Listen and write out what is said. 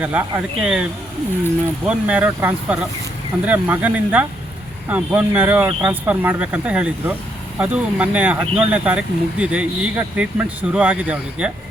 ಅದಕ್ಕೆ bone marrow transfer, ಅಂದರೆ ಮಗನಿಂದ bone marrow transfer ಮಾಡಬೇಕಂತ ಹೇಳಿದರು. ಅದು ಮೊನ್ನೆ 17ನೇ ತಾರೀಕು ಮುಗ್ದಿದೆ. ಈಗ ಟ್ರೀಟ್ಮೆಂಟ್ ಶುರು ಆಗಿದೆ ಅವಳಿಗೆ.